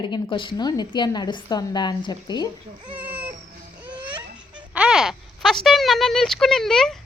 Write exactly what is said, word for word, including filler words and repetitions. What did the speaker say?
అడిగిన క్వశ్చన్, నిత్య నడుస్తోందా అని చెప్పి. ఫస్ట్ టైం నన్ను నిలుచుకునింది.